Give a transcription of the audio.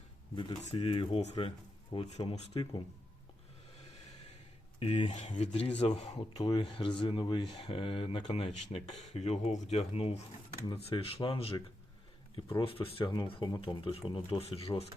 Біля цієї гофри по цьому стику і відрізав отой резиновий наконечник. Його вдягнув на цей шланжик і просто стягнув хомутом. Тобто воно досить жорстке.